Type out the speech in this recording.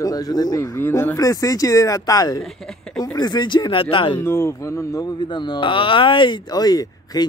Toda ajuda é bem-vinda, Um né? presente de Natal. Um presente de Natal. Ano novo, ano novo, vida nova. Ay, oye, gente.